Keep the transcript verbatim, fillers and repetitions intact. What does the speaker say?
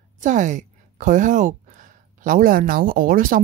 真係佢喺度扭兩扭，我都心。